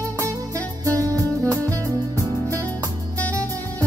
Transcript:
(no speech)